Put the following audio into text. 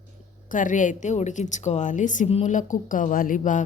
Curry అయితే ఉడికించుకోవాలి. సిమ్ములో cook అవ్వాలి బాగా.